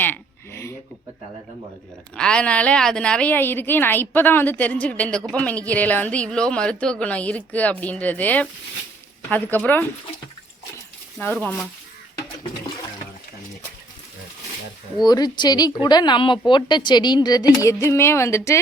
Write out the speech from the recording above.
நிறைய குப்பை தலை தான் முளைச்சு கிடக்கு. அதனால் அது நிறையா இருக்குது. நான் இப்போ தான் வந்து தெரிஞ்சுக்கிட்டேன் இந்த குப்பைமேனி கீரையில் வந்து இவ்வளோ மருத்துவ குணம் இருக்குது அப்படின்றது. அதுக்கப்புறம் நவரு மாமா, தண்ணி. ஒரு செடி கூட நம்ம போட்ட செடின்றது எதுவுமே வந்துட்டு.